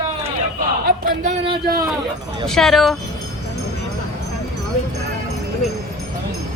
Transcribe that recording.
ಹುಷಾರು.